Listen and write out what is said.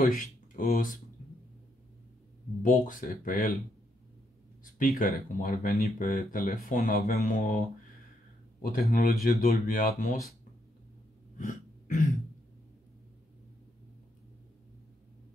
Boxe pe el, speakere, cum ar veni pe telefon. Avem o tehnologie Dolby Atmos.